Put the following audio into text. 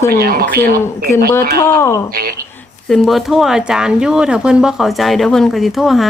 ขึ้นเบอร์โทร ขึ้นเบอร์โทรอาจารย์อยู่ ถ้าเพิ่นบ่เข้าใจ เดี๋ยวเพิ่นก็สิโทรหา